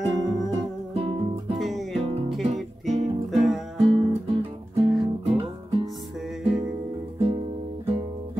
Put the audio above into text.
Querida, você.